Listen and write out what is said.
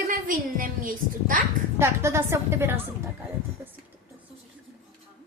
W innym miejscu, tak? Tak, to następnym razem tak, ale to następnym.